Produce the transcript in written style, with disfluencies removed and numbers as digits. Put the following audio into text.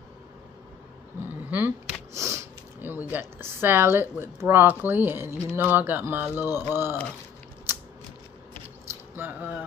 And we got the salad with broccoli, and you know I got my little my